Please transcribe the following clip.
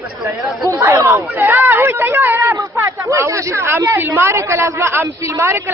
Cum să nu? Da, uite, eu eram în fața. Auziți, am filmare că le-ați luat, am filmare că.